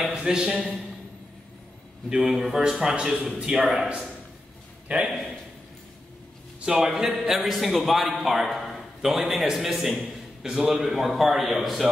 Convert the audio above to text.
Position, I'm doing reverse crunches with TRX. Okay? So I've hit every single body part. The only thing that's missing is a little bit more cardio. So.